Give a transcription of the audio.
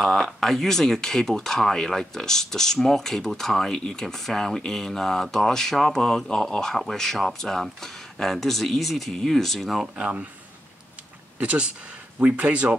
I'm using a cable tie like this, the small cable tie you can find in a dollar shop or hardware shops, and this is easy to use. You know, it just replace your